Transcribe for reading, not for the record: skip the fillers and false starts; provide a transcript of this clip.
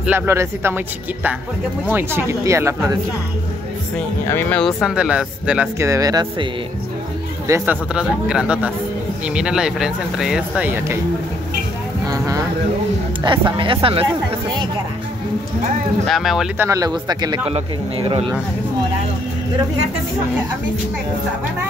La florecita muy chiquita. Muy chiquitilla la florecita. Sí, a mí me gustan de las que de veras, de estas otras grandotas. Y miren la diferencia entre esta y aquella. Esa no es esa. Negra. A mi abuelita no le gusta que le coloquen negro. Morado. Pero fíjate, mijo, que a mí sí me gusta. Bueno,